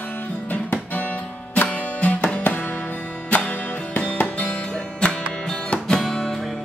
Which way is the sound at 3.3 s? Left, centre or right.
Left.